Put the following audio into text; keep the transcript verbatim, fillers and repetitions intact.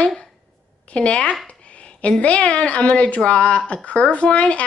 Connect, and then I'm gonna draw a curved line